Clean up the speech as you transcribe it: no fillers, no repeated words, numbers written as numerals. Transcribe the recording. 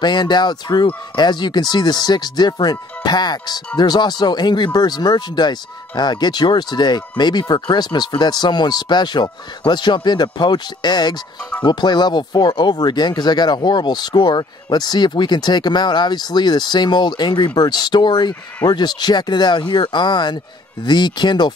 Fanned out through, as you can see, the 6 different packs. There's also Angry Birds merchandise. Get yours today, maybe for Christmas for that someone special. Let's jump into Poached Eggs. We'll play level 4 over again because I got a horrible score. Let's see if we can take them out. Obviously, the same old Angry Birds story. We're just checking it out here on the Kindle.